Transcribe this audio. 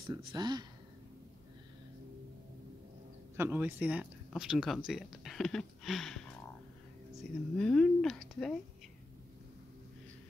There. Can't always see that. Often can't see it. See the moon today.